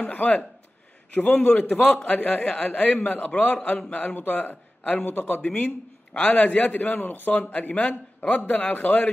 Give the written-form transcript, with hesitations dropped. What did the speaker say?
الأحوال. شوف انظر اتفاق الأئمة الأبرار المتقدمين على زيادة الإيمان ونقصان الإيمان، ردا على الخوارج.